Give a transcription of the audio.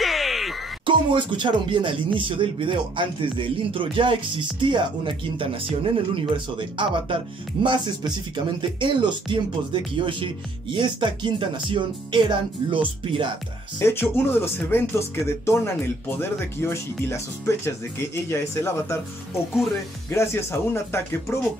Como escucharon bien al inicio del video, antes del intro, ya existía una quinta nación en el universo de Avatar, más específicamente en los tiempos de Kyoshi, y esta quinta nación eran los piratas. De hecho, uno de los eventos que detonan el poder de Kyoshi y las sospechas de que ella es el Avatar ocurre gracias a un ataque provocado